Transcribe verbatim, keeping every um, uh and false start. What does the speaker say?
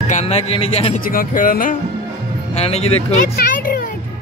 କାହ୍ନା କିଣିକି ଆଣିଛି କଣ ଖେଳନା, ଆଣିକି ଦେଖାଉଛି।